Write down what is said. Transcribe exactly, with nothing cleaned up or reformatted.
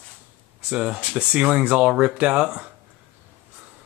So the ceiling's all ripped out.